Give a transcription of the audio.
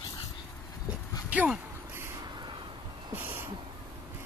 Come on.